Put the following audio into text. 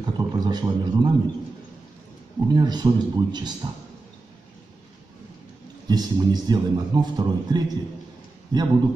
Которая произошла между нами, у меня же совесть будет чиста. Если мы не сделаем одно, второе, третье, я буду.